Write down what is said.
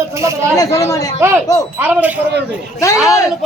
இல்ல, சொல்ல மாட்டேன். ஏய், அரவணை குறவு. சைலன்ஸ்.